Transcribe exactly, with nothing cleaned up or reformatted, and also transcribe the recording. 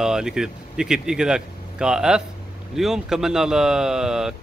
L'équipe l'équipe Y K F. اليوم كملنا.